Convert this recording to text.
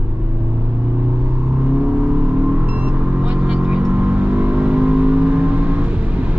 100.